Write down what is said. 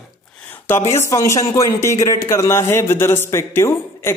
तो अब इस फंक्शन को इंटीग्रेट करना है with respect to.